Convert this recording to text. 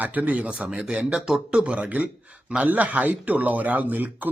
Attend ചെയ്യുന്ന സമയത്ത് എന്റെ തൊട്ട് പിറകിൽ നല്ല ഹൈറ്റുള്ള ഒരാൾ.